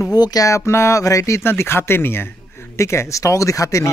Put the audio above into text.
वो क्या है, अपना वैरायटी इतना दिखाते नहीं है, ठीक है, स्टॉक दिखाते नहीं।